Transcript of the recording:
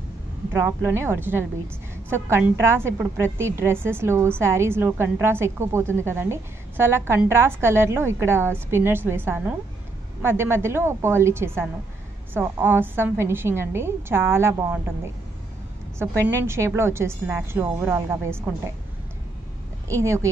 డ్రాప్లోనే original beads. So contrast ఇప్పుడు ప్రతి డ్రెస్సెస్లో శారీస్లో కంట్రాస్ట్ ఎక్కువ పోతుంది కదండి. సో అలా కంట్రాస్ట్ కలర్లో ఇక్కడ స్పిన్నర్స్ వేసాను, మధ్య మధ్యలో పర్ల్ ఇచ్చేసాను. So awesome finishing అండి, చాలా బాగుంటుంది. సో పెండెంట్ షేప్లో వచ్చేస్తుంది యాక్చువల్లీ ఓవరాల్గా వేసుకుంటే. ఇది ఒక.